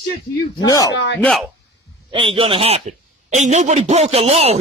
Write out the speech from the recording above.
Shit to you, No, guy. No. Ain't gonna happen. Ain't nobody broke a law.